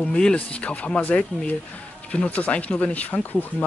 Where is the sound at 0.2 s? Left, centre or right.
Left.